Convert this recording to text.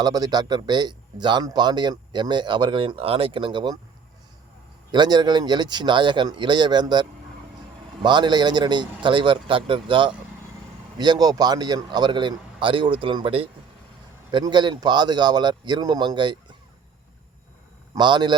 தளபதி doctor பே. John Pandian MA அவர்களின் ஆணைக்கிணங்கவும், இளைஞர்களின் எழுச்சி நாயகன் இளைய வேந்தர் மாநில இளைஞரணி தலைவர் டாக்டர் ஜ. வியங்கோ பாண்டியன் அவர்களின் அறிவுறுத்தலின்படி பெண்களின் பாதுகாவலர் இரும்பு மங்கை மாநில.